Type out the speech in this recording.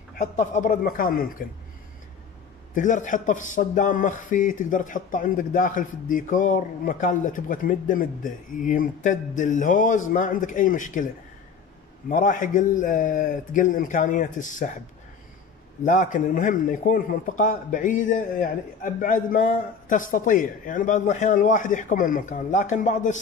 حطه في أبرد مكان ممكن. تقدر تحطه في الصدام مخفي، تقدر تحطه عندك داخل في الديكور، مكان اللي تبغى تمده مده، يمتد ال hose ما عندك اي مشكلة، ما راح تقل إمكانية السحب. لكن المهم انه يكون في منطقة بعيدة، يعني ابعد ما تستطيع. يعني بعض الأحيان الواحد يحكم المكان، لكن بعض.